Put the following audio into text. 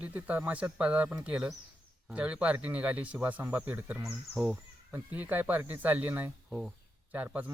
ते तमाशात पदार्पण केलं, त्यावेळी पार्टी निघाली शिवासंबा पेडकर म्हणून. हो. पण ती काय पार्टी चालली नाही. हो. 4-5.